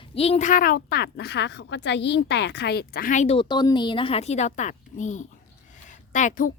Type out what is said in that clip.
ยิ่งถ้าเราตัดนะคะ เขาก็จะยิ่งแตกใครจะให้ดูต้นนี้นะคะ ที่เราตัดนี่ แตกทุก